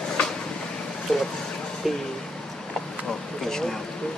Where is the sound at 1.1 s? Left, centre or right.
Centre.